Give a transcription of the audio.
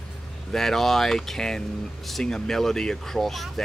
That I can sing a melody across.